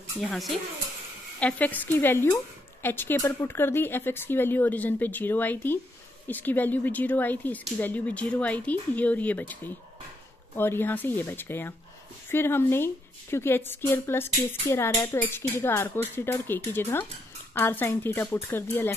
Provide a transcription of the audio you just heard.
यहाँ से F x की वैल्यू एच के पर पुट कर दी। एफ एक्स की वैल्यू ओरिजिन पे 0 आई थी, इसकी वैल्यू भी 0 आई थी, इसकी वैल्यू भी 0 आई थी, ये और ये बच गई और यहाँ से ये बच गया। फिर हमने क्योंकि h square plus k square आ रहा है तो एच की जगह are cos theta और के की जगह are sine theta put कर दिया।